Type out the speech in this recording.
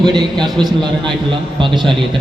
രൂപയുടെ ക്യാഷ് പ്രൈസിനുള്ള അർഹനായിട്ടുള്ള ഭാഗ്യശാലിയെ.